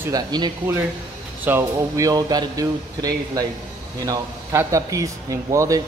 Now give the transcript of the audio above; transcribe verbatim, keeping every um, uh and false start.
To that intercooler. So all we all gotta do today is like, you know, cut that piece and weld it.